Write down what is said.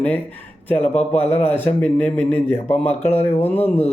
ചിലപ്പോൾ പല പ്രാവശ്യം പിന്നെയും പിന്നെയും ചെയ്യും. അപ്പം മക്കൾ പറയും, ഒന്ന്.